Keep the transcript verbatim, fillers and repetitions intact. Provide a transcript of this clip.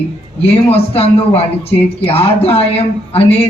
ఏం వస్తుందో వాళ్ళ చేతికి ఆదాయం అనేది.